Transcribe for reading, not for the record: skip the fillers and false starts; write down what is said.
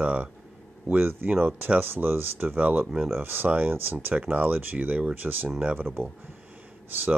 with, you know, Tesla's development of science and technology, they were just inevitable. So.